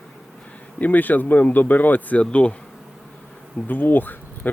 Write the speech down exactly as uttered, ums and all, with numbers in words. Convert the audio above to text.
І ми зараз будемо добиратися до двох.